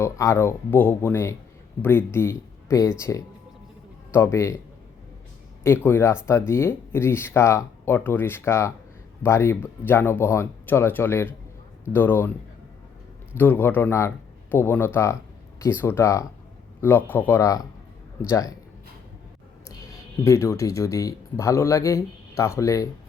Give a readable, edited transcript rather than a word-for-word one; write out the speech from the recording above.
আরও বহুগুণে বৃদ্ধি পেয়েছে। তবে একই রাস্তা দিয়ে রিক্সা, অটোরিক্সা, ভারী যানবাহন চলাচলের দরুন দুর্ঘটনার প্রবণতা কিছুটা লক্ষ্য করা যায়। ভিডিওটি যদি ভালো লাগে তাহলে।